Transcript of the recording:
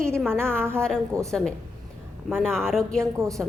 ఇది మన ఆహారం కోసమే, మన ఆరోగ్యం కోసం.